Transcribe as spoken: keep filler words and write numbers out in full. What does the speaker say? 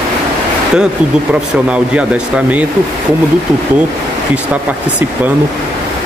Tanto do profissional de adestramento como do tutor que está participando.